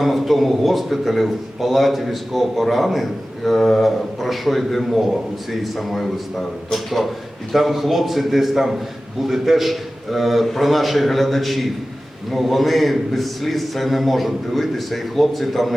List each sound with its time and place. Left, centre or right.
0.0 s a man's voice: centre